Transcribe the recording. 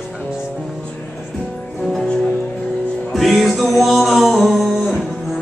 He's the one on.